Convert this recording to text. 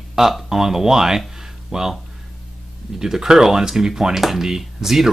up along the y. Well, you do the curl and it's going to be pointing in the z direction.